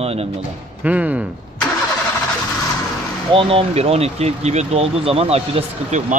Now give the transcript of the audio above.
Önemli olan. 10, 11, 12 gibi dolduğu zaman aküde sıkıntı yok.